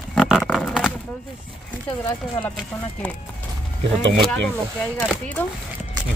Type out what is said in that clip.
Entonces, muchas gracias a la persona que se tomó el tiempo. Lo que haya sido.